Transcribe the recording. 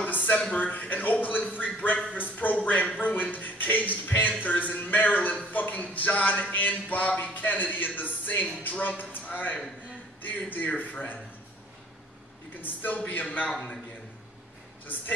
December, an Oakland free breakfast program ruined, caged Panthers in Maryland fucking John and Bobby Kennedy at the same drunk time. Dear, dear friend, you can still be a mountain again. Just take